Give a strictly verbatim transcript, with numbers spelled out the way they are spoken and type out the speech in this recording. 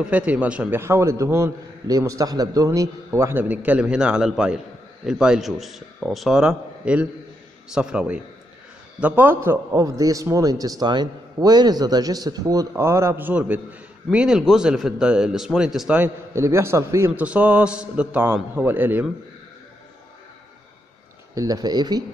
Fatty emulsion بيحول الدهون لمستحلب دهني. هو إحنا بنتكلم هنا على ال bile، ال bile juice، عصارة الصفراوية. The part of the small intestine where the digested food are absorbed. مين الجزء اللي في ال small intestine اللي بيحصل فيه امتصاص للطعام؟ هو ال ileum اللفائفي.